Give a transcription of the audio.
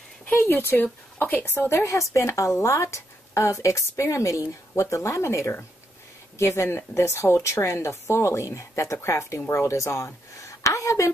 Hey YouTube. Okay, so there has been a lot of experimenting with the laminator, given this whole trend of foiling that the crafting world is on. I have been